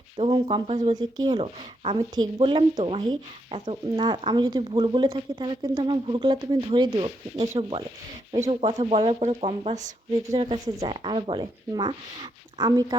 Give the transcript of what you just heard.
তখন কম্পাস বলছে, কী হলো, আমি ঠিক বললাম তো মাহি? এত না, আমি যদি ভুল বলে থাকি তাহলে কিন্তু আমার ভুলগুলো তুমি ধরে দিও, এসব বলে। এসব কথা বলার পরে কম্পাস ঋতুজার কাছে যায় আর বলে, মা, আমি।